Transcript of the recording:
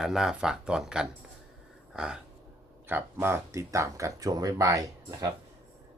ารณาฝากตอนกัน ครับมาติดตามกันช่วงบ่ายๆนะครับ